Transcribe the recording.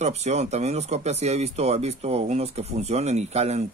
Opción. También los copias sí he visto unos que funcionan y jalan.